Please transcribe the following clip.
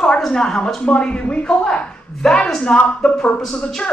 Card is not how much money did we collect. That is not the purpose of the church.